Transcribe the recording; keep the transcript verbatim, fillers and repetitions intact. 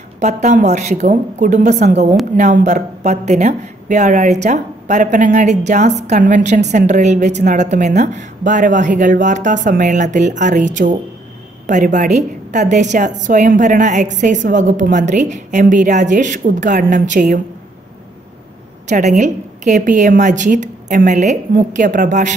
പത്താം വാർഷികവും കുടുംബസംഗമവും നവംബർ പത്തിന് വ്യാഴാഴ്ച പരപ്പനങ്ങാടി ജാസ് കൺവെൻഷൻ സെന്ററിൽ വെച്ച് നടത്തുമെന്ന് ഭാരവാഹികൾ വാർത്താസമ്മേളനത്തിൽ അറിയിച്ചു. പരിപാടി തദ്ദേശ സ്വയംഭരണ എക്സൈസ് വകുപ്പ് മന്ത്രി എം ബി രാജേഷ് ഉദ്ഘാടനം ചെയ്യും. ചടങ്ങിൽ K P A Majeed M L A മുഖ്യ പ്രഭാഷണം.